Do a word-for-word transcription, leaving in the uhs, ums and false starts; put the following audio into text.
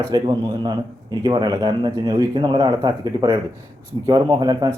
പാഴ്സലായിട്ട് വന്നു എന്നാണ് എനിക്ക് പറയാനുള്ളത്. കാരണം എന്ന് വെച്ച് കഴിഞ്ഞാൽ ഒരിക്കലും നമ്മളൊരാളെ താത്തിക്കെട്ടി പറയരുത്. മിക്കവാറും മോഹൻലാൽ ഫാൻസ്.